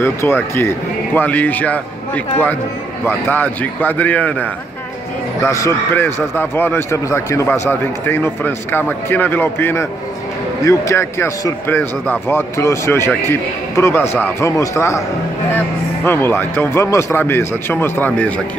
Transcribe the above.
Eu estou aqui com a Lígia e com a... Boa tarde, com a Adriana. Das Surpresas da Avó, nós estamos aqui no Bazar Vem Que Tem, no Franz Karma, aqui na Vila Alpina. E o que é que as Surpresas da Avó trouxe hoje aqui pro Bazar? Vamos mostrar? Vamos lá, então vamos mostrar a mesa. Deixa eu mostrar a mesa aqui.